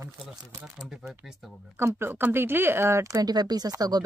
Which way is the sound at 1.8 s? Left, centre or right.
Right.